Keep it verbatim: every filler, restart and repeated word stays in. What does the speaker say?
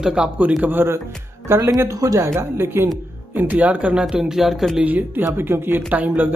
तक आपको रिकवर कर लेंगे तो हो जाएगा, लेकिन इंतजार करना है तो इंतजार कर लीजिए। तो यहाँ पे क्योंकि ये टाइम लग।